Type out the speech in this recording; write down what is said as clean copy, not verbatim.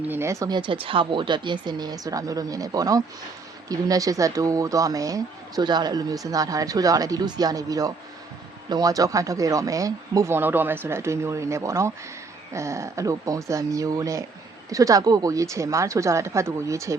မြင်တယ်ဆုံးဖြတ်ချက်ချဖို့အတွက်ပြင်ဆင်နေရဆိုတာမျိုးလို့မြင်တယ်ပေါ့နော်ဒီလူနဲ့ရှေ့ဆက်တိုးသွားမယ်တချို့ကြလည်းအဲ့လိုမျိုးစဉ်းစားထားတယ်တချို့ကြလည်းဒီလူဆီကနေပြီးတော့လုံးဝကြောခိုင်းထွက်ခဲ့တော့မယ် move on လုပ်တော့မယ်ဆိုတဲ့အတွေးမျိုးတွေနဲ့ပေါ့နော်အဲအဲ့လိုပုံစံမျိုးနဲ့တချို့ကြကိုယ့်ကိုယ်ကိုရွေးချယ်မှာတချို့ကြလည်းတစ်ဖက်သူကိုရွေးချယ်။